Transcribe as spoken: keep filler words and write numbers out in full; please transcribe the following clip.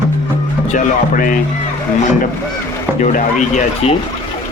ચાલો, આપણે મંડપ જોડે આવી ગયા છીએ.